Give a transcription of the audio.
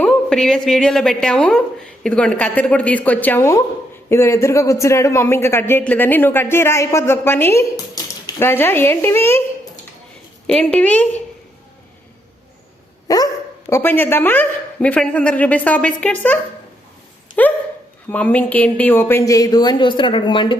Previous వీడియోలో పెట్టాము. ఇదిగోండి కత్తెర కూడా తీసుకొచ్చాము. ఇది ఎదురుగా కూర్చున్నాడు. మమ్మీ ఇంకా కట్ చేయట్లేదని. నువ్వు కట్ చేయరా, అయిపోతుంది ఒక పని. రాజా ఏంటివి ఏంటివి? ఓపెన్ చేద్దామా? మీ ఫ్రెండ్స్ అందరు చూపిస్తావా బిస్కెట్స్? మమ్మీ ఇంకేంటి ఓపెన్ చేయదు అని చూస్తున్నాడు మండి.